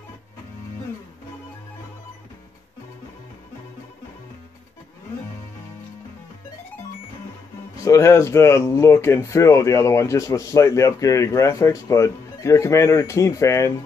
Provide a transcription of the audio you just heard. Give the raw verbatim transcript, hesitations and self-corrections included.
So it has the look and feel of the other one, just with slightly upgraded graphics, but if you're a Commander Keen fan,